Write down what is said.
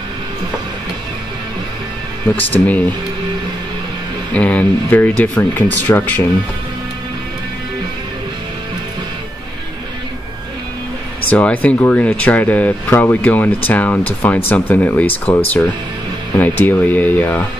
Looks to me. And very different construction. So I think we're gonna try to probably go into town to find something at least closer, and ideally a